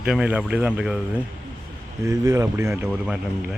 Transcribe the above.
மாற்றமே இல்லை, அப்படி தான் இருக்கிறது. இதுகள் அப்படி மாற்றம், ஒரு மாற்றம் இல்லை.